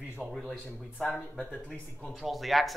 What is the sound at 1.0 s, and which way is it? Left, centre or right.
A man's voice, centre.